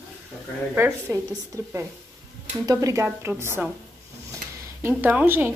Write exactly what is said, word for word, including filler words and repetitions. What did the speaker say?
Perfeito esse tripé. Muito obrigada, produção. Então, gente,